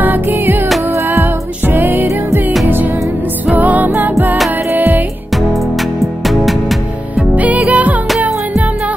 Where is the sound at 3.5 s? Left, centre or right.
Right.